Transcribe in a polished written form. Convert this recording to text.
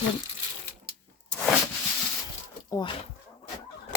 О.